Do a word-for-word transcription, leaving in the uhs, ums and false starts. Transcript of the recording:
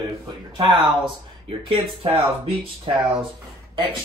Put your towels, your kids' towels, beach towels, extra.